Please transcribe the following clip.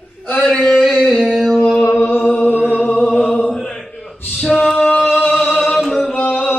अरे ओ शाम।